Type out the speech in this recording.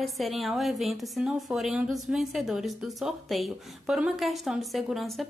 Comparecerem ao evento se não forem um dos vencedores do sorteio, por uma questão de segurança.